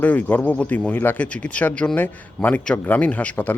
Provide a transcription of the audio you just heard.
ওই গর্ভবতী মহিলাকে চিকিৎসার জন্য মানিকচক গ্রামীণ হাসপাতালে।